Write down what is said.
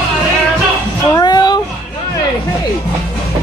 For real? Hey, hey.